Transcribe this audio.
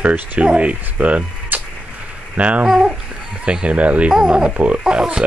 First 2 weeks, but now I'm thinking about leaving him on the porch outside.